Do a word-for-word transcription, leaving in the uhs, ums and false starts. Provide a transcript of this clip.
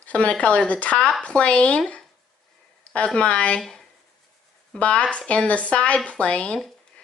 So I'm gonna color the top plane of my box and the side plane.